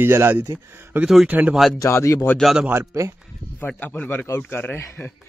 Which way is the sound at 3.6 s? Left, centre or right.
Left.